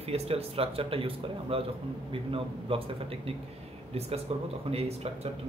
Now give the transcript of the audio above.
ফিএসটিএল স্ট্রাকচারটা ইউজ করে। আমরা যখন বিভিন্ন block cipher technique discuss করব তখন এই স্ট্রাকচারটা।